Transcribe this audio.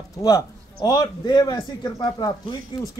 हुआ और देव ऐसी कृपा प्राप्त हुई कि उसके।